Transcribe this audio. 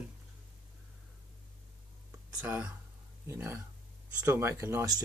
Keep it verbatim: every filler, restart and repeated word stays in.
But, uh, you know, still make a nice